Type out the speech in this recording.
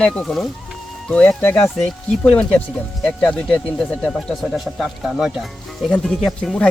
কখনো। তো একটা গাছে কি পরিমাণ ক্যাপসিকাম, একটা দুইটা তিনটা চারটা পাঁচটা ছয়টা সাতটা আটটা নয়টা, এখান থেকে ক্যাপসিকাম উঠাই।